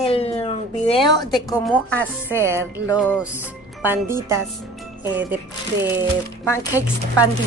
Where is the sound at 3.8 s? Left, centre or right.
Centre.